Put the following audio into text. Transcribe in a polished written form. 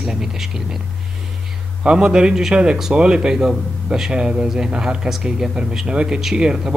اسلامی تشکیل می‌ده. اما در اینجا شاید یک سوال پیدا بشه به ذهن هر کس که گپ می‌شنوه که چی ارتباط.